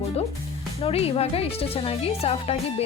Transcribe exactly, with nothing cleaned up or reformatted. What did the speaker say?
ನೋಡಿ, ಇವಾಗ ಇಷ್ಟು ಚೆನ್ನಾಗಿ ಸಾಫ್ಟಾಗಿ.